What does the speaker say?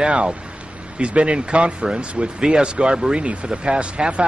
Now, he's been in conference with V.S. Garbarini for the past half